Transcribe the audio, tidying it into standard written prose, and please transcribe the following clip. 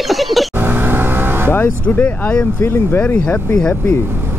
Guys, today I am feeling very happy, happy.